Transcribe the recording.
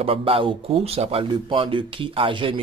Kapab ba yo kou, sa pral depan de ki ajan.